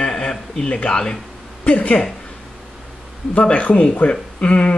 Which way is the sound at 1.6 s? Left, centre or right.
Left.